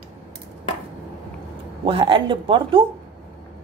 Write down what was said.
وهقلب برضو.